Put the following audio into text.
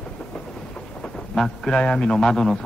真っ暗闇の窓の外。